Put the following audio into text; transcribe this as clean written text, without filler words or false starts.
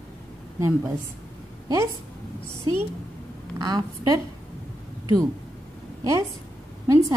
Numbers. Yes, see, after 2. Yes, means.